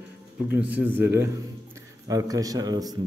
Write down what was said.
Bugün sizlere arkadaşlar arasında